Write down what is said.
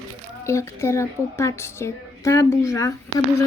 Jak teraz popatrzcie, ta burza.